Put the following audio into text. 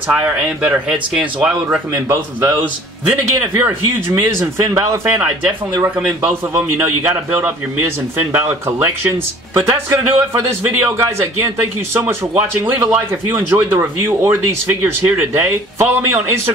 attire and better head scan, so I would recommend both of those. Then again, if you're a huge Miz and Finn Balor fan, I definitely recommend both of them. You know, you got to build up your Miz and Finn Balor collections. But that's going to do it for this video, guys. Again, thank you so much for watching. Leave a like if you enjoyed the review or these figures here today. Follow me on Instagram.